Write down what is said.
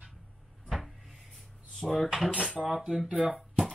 Så jeg køber bare den der.